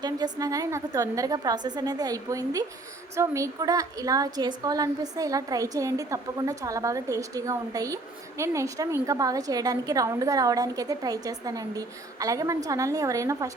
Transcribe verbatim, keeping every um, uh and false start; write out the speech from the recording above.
Time చేసినా కానీ నాకు తొందరగా ప్రాసెస్ అనేది అయిపోయింది. సో మీకు కూడా ఇలా చేసుకోవాలనిపిస్తే ఇలా ట్రై చేయండి, తప్పకుండా చాలా బాగా టేస్టీగా ఉంటాయి. నేను నెక్స్ట్ టైం ఇంకా బాగా చేయడానికి, రౌండ్గా రావడానికి అయితే ట్రై చేస్తానండి. అలాగే మన ఛానల్ని ఎవరైనా ఫస్ట్